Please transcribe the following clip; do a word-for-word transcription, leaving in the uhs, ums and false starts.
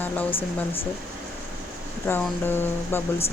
Love symbols, round bubbles.